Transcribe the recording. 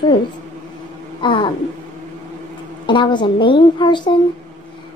Truth. And I was a mean person.